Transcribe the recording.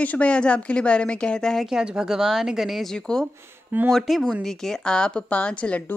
भाई आज आपके लिए बारे में कहता है कि आज भगवान गणेश जी को मोटी बूंदी के आप 5 लड्डू।